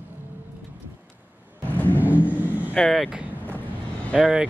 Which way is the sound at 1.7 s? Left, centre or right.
Left.